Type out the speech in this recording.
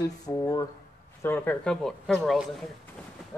For throwing a pair of coveralls in here.